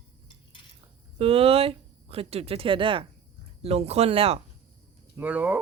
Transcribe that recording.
เอ้ยเคยจุดจะเทียเด้อหลงคนแล้ว บ่รู้